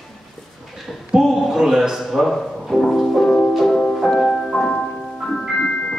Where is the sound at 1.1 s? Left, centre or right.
Centre.